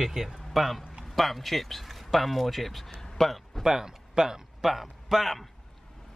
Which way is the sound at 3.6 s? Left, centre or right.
Centre.